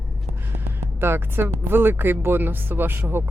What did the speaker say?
Так, це великий бонус вашого.